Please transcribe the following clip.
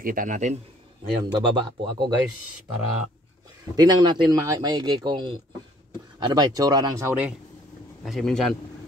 Kita natin. Ngayon, bababa po ako guys para tingnan natin maigi kung ano ba itsura ng Saudi. Kasi minsan